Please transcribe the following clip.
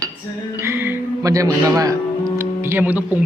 มันจะเหมือนแบบว่า เฮียมึงต้องปรุง